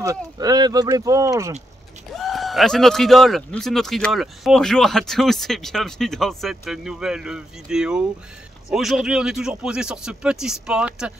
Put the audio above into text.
Eh, Bob l'éponge. Ah, c'est notre idole, nous c'est notre idole. Bonjour à tous et bienvenue dans cette nouvelle vidéo. Aujourd'hui, on est toujours posé sur ce petit spot.